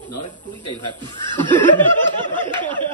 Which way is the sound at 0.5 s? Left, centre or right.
Centre.